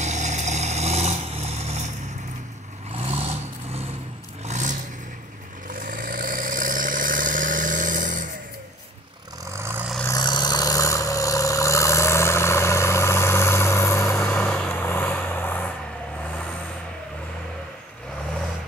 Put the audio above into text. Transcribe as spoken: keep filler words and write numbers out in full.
(no speech)